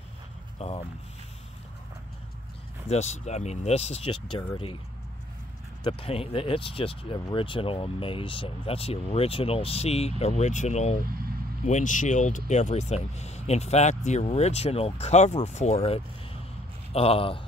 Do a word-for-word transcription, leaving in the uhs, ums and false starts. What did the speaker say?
Um, this, I mean, this is just dirty. The paint, it's just original, amazing. That's the original seat, original windshield, everything. In fact, the original cover for it, uh,